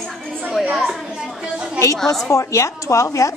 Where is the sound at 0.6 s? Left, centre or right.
Centre.